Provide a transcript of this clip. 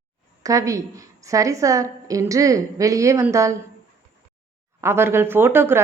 கவி சரி சார் என்று வெளியே வந்தாள். அவர்கள்.